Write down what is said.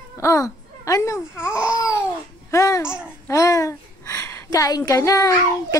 Oh, ano? Ha? Ha? Kain ka na.